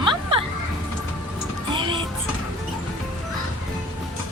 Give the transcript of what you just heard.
Tamam mı? Evet.